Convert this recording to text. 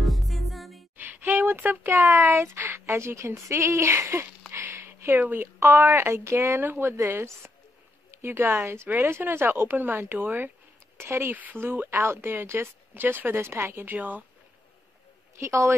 Hey, what's up, guys? As you can see, here we are again with this. You guys, right as soon as I opened my door, Teddy flew out there just for this package, y'all. He always